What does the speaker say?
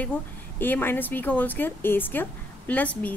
देखो ए minus B का whole square a square plus b।